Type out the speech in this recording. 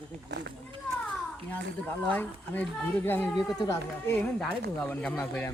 মেয়ে যদি ভালো হয়, আমি ঘুরে গ্রামে বিয়ে করতে রাজি আছি। এই এমন দাঁড়িয়ে ঢোকাবেন কাম্মা করে।